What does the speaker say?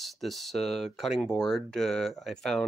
This cutting board I found.